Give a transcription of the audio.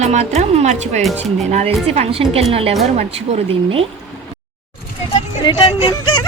మాత్రం మర్చిపోయి వచ్చింది. నాకు తెలిసి ఫంక్షన్కి వెళ్ళిన వాళ్ళు ఎవరు మర్చిపోరు దీన్ని. రిటర్న్.